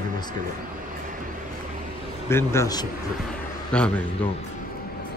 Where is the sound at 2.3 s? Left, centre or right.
Centre.